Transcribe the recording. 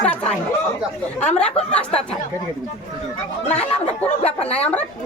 চাই আমরা এখন রাস্তা চাই, নাহলে আমাদের কোনো ব্যাপার নাই। আমরা।